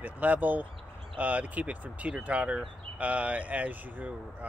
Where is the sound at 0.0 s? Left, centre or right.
Right.